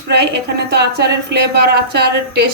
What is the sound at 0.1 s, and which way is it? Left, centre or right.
A woman's voice, right.